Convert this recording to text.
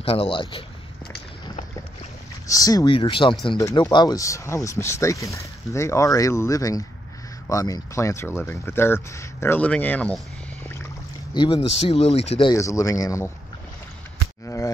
Kind of like seaweed or something, but nope, I was mistaken. They are a living, well, I mean, plants are living, but they're a living animal. Even the sea lily today is a living animal. All right.